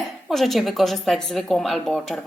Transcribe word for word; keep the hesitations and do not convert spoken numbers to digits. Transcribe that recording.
Możecie wykorzystać zwykłą albo czerwoną.